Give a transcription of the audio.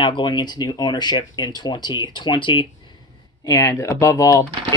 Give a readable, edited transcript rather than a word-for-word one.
Now going into new ownership in 2020. And above all,